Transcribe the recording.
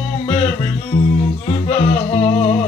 Mary Lou, goodbye, heart.